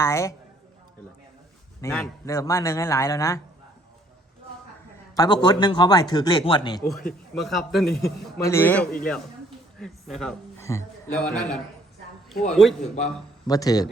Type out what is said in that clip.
ายๆ นี่ นั่น เริ่มมาหนึ่งหลายๆแล้วนะ ไปปรากฏหนึ่งขอไปถือเลขงวดนี่ โอ้ยบังคับตัวนี้ มัน อีหลี ไม่จบอีกแล้วนะครับ แล้วอันนั้นน่ะพวก อุ๊ย ถือบ่ บ่ถือ